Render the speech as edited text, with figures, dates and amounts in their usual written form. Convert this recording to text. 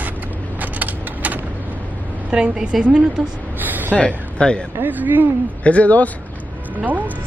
36 minutos. Sí, está bien. ¿Es de dos? No.